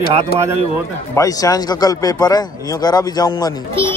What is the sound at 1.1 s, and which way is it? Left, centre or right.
A man's voice, left.